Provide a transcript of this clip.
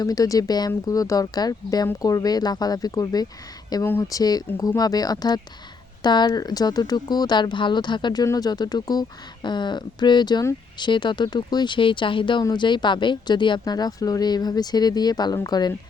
নিয়মিত যে ব্যায়ামগুলো দরকার, ব্যায়াম করবে, লাফালাফি করবে এবং হচ্ছে ঘুমাবে, অর্থাৎ তার যতটুকু তার ভালো থাকার জন্য যতটুকু প্রয়োজন সে ততটুকুই সেই চাহিদা অনুযায়ী পাবে যদি আপনারা ফ্লোরে এভাবে ছেড়ে দিয়ে পালন করেন।